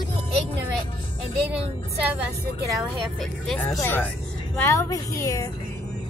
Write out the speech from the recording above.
Ignorant, and they didn't serve us to get our hair fixed. This place That's right. Right over here.